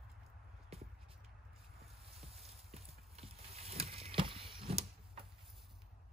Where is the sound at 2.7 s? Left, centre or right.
Right.